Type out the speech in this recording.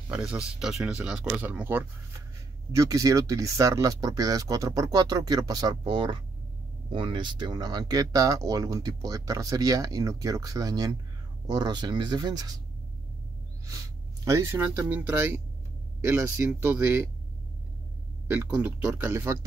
Para esas situaciones en las cuales a lo mejor yo quisiera utilizar las propiedades 4x4, quiero pasar por una banqueta o algún tipo de terracería y no quiero que se dañen o rocen mis defensas. Adicional también trae el asiento de el conductor calefactable.